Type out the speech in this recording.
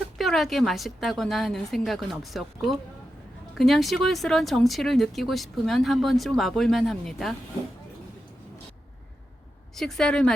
특별하게 맛있다거나 하는 생각은 없었고 그냥 시골스런 정취를 느끼고 싶으면 한 번쯤 와볼만 합니다. 식사를